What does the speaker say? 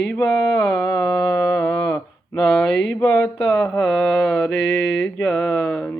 বা নাইবা তাহারে জানি।